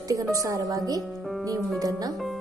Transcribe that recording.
ಅನುಸಾರವಾಗಿ ನೀವು ಇದನ್ನು.